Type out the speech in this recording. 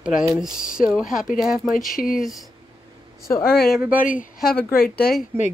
But I am so happy to have my cheese. So, all right, everybody, have a great day. May